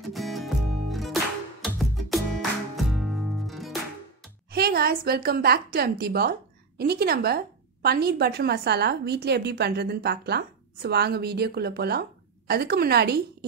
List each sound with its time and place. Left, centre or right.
0.1 s music: centre
4.5 s a woman's voice: right